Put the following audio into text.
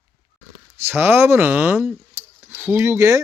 4번은 후육의